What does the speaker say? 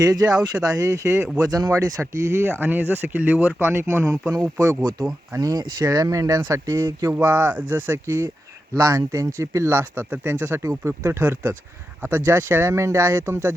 हे जे औषध आहे हे वजनवाढीसाठीही आणि जसं की लिव्हर टॉनिक म्हणून पण उपयोग होतो आणि शेळ्या मेंढ्यांसाठी किंवा जसं की लहान त्यांची पिल्लं असतात तर त्यांच्यासाठी उपयुक्त ठरतंच. आता ज्या शेळ्या मेंढ्या आहे तुमच्या.